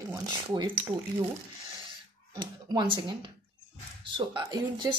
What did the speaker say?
I won't show it to you. One second. So you just